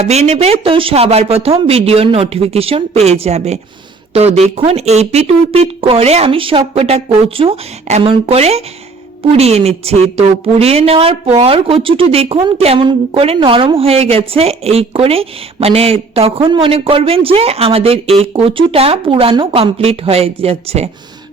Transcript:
নেবে, তো সবার প্রথম ভিডিওর নোটিফিকেশন পেয়ে যাবে। তো দেখুন, এই পিঠ ওই পিঠ করে আমি সবকটা কচু এমন করে পুড়িয়ে নিচ্ছি। তো পুড়িয়ে নেওয়ার পর কচুটি দেখুন কেমন করে নরম হয়ে গেছে। এই করে মানে তখন মনে করবেন যে আমাদের এই কচুটা পুরানো কমপ্লিট হয়ে যাচ্ছে।